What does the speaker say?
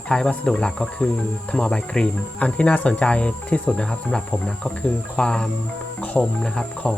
ใช้วัสดุหลักก็คือทมอใบกรีน อันที่น่าสนใจที่สุดนะครับสำหรับผมนะก็คือความคมนะครับของ